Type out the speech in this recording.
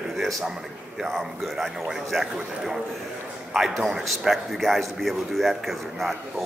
Do this, I'm good. I know exactly what they're doing. I don't expect the guys to be able to do that because they're not.